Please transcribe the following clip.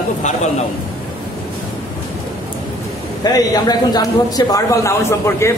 Verbal noun. এই আমরা এখন জানবো হচ্ছে ভার্বাল নাউন সম্পর্কে।